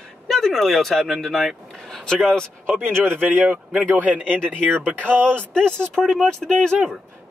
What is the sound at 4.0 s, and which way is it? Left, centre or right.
Speech, right.